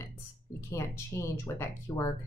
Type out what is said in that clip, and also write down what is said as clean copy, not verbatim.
You can't change what that QR